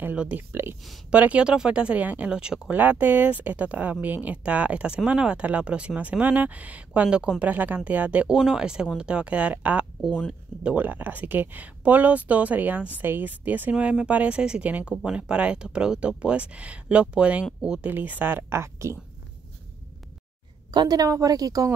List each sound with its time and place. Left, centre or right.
0.0 s speech: right
1.1 s speech: centre
2.7 s speech: right
8.4 s speech: centre; by 18.9 s right
20.7 s speech: right